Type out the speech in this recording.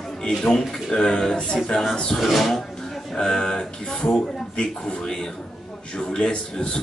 Et donc, c'est un instrument qu'il faut découvrir. Je vous laisse le soin.